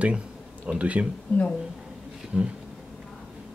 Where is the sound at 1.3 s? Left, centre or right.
Left.